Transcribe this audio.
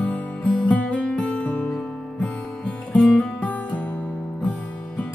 (no speech)